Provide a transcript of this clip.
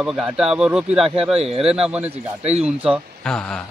अब घाटा अब रोपिराखेर हेरेन भने चाहिँ घाटै हुन्छ।